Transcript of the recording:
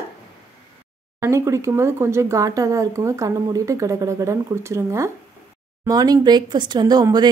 தண்ணி குடிக்கும்போது கொஞ்சம் காட்டாக தான் இருக்குங்க. கண்ணை மூடிட்டு கட கட கடன்னு குடிச்சிருங்க. மார்னிங் பிரேக்ஃபாஸ்ட் வந்து 9.